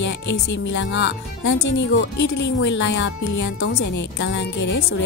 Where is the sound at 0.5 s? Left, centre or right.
Left.